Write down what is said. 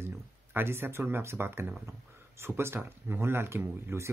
आज इस एपिसोड में आपसे बात करने वाला हूँ सुपरस्टार मोहनलाल की मूवी।